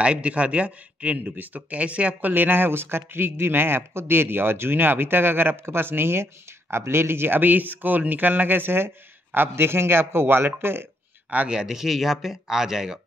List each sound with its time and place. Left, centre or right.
0.0 s speech: centre
2.3 s speech: right
11.4 s speech: centre